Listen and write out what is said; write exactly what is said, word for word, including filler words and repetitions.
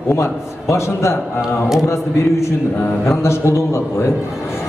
Умар, башында образды берүү үчүн карандаш колдонулат го, э?